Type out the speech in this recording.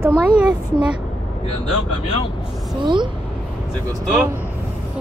Tamanho esse, né? Grandão o caminhão? Sim. Você gostou? Sim.